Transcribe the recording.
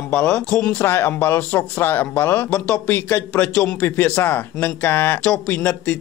អំបិល ឃុំស្រែអំបិល ស្រុកស្រែអំបិល បន្ទាប់ពីកិច្ចប្រជុំពិភាក្សានិងការចុះពិនិត្យទី